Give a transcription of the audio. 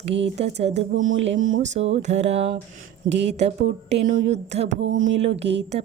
గీత చదువుములెమ్ము సోదరా. గీత పుట్టెను యుద్ధ భూమిలో గీత.